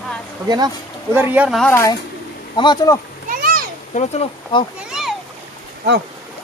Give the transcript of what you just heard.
हो गया ना? उधर यार नहा रहा है। अम्मा चलो चलो चलो, आओ आओ।